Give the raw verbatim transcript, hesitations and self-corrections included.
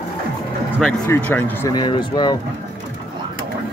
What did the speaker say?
He's made a few changes in here as well.